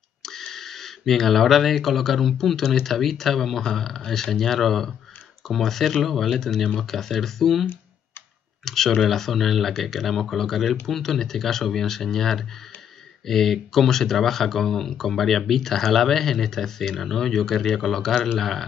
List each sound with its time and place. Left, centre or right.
0.2 s speech: centre
8.6 s speech: centre